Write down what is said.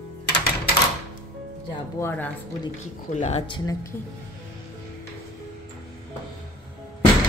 যাবো আর আসবো, দেখি খোলা আছে নাকি।